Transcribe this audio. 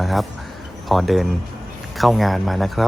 นะครับ พอเดินเข้างานมานะครับ